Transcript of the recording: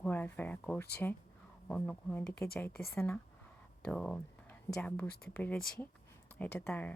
ঘোরাফেরা করছে, অন্য কোনো দিকে যাইতেছে না। তো যা বুঝতে পেরেছি এটা তার।